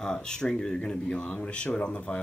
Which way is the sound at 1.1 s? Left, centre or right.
Left.